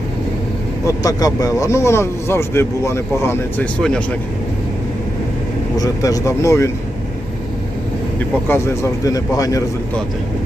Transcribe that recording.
От така Бела. Ну, вона завжди була непоганий, цей соняшник. Уже теж давно він і показує завжди непогані результати.